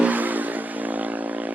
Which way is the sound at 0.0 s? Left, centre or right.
Right.